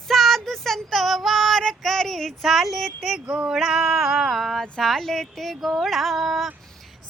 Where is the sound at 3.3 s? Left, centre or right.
Right.